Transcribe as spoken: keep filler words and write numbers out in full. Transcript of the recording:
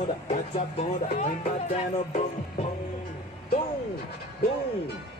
Bate a bunda, vem batendo bum, bum, bum, bum.